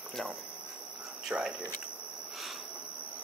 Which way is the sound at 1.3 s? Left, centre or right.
Right.